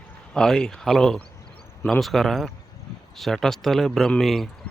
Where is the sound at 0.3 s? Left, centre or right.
Centre.